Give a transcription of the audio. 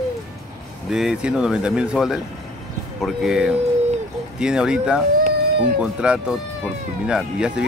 De 190.000 soles, porque tiene ahorita un contrato por culminar y ya se